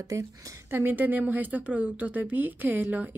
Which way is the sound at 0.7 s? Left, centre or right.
Right.